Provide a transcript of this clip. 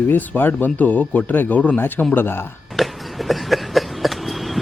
Spot ಬಂತು ಕೊಟ್ರೆ ಗೌಡ್ರು ನಾಚ್ಕೊಂಬಿಡದ.